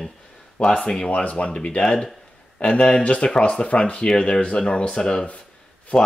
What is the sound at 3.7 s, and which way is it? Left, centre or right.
Speech, left.